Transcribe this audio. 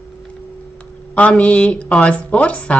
Ami az ország